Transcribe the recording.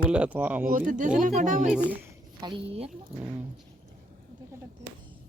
বলে এত আমোদি। ও তো দেশে না কটা হয়েছে। ছাড়িয়ে। হুম।